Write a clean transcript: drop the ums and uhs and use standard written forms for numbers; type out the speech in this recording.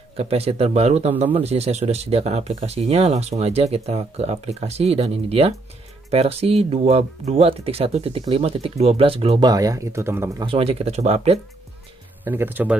Ke versi terbaru teman-teman. Di sini saya sudah sediakan aplikasinya, langsung aja kita ke aplikasi dan ini dia versi 2.1.5.12 global ya, itu teman-teman. Langsung aja kita coba update dan kita coba.